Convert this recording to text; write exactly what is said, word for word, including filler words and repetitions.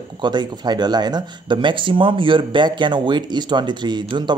कतैको flight होला होइन। The maximum your bag can weight is twenty three. Jun.